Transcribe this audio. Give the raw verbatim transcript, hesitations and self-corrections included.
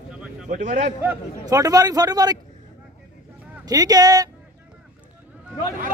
Footwork footwork footwork ठीक है।